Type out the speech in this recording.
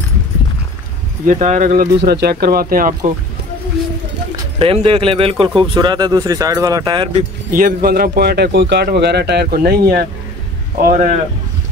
ये टायर अगला दूसरा चेक करवाते हैं आपको। रिम देख लें, बिल्कुल खूबसूरत है। दूसरी साइड वाला टायर भी, ये भी 15 पॉइंट है, कोई काट वगैरह टायर को नहीं है। और।